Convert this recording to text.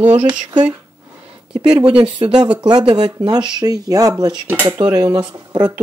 Ложечкой. Теперь будем сюда выкладывать наши яблочки, которые у нас протушили.